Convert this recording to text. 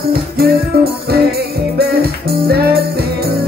You, baby, nothing.